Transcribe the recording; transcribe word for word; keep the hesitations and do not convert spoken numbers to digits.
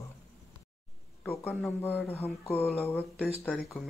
Token number हमको लगभग तेईस तारीख को।